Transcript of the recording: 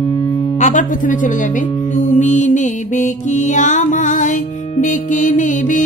আবার প্রথমে চলে যাবে। তুমি নেবে কি আমায়, ডেকে নেবে।